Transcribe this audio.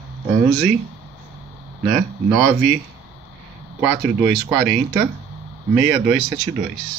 11, né? 94240 6272.